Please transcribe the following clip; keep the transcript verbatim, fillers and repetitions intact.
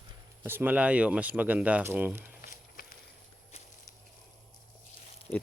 Mas malayo, mas maganda kung.